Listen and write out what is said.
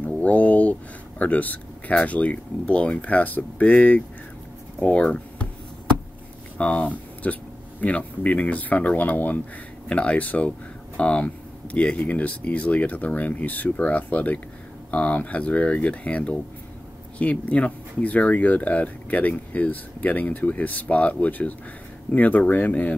Roll, or just casually blowing past a big, or just, you know, beating his defender one-on-one in ISO. Yeah, he can just easily get to the rim. He's super athletic, has a very good handle. He's very good at getting into his spot, which is near the rim. And